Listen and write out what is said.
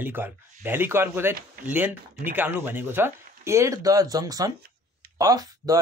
Valley कर्भको चाहिँ length निकाल्नु भनेको छ at the junction of the।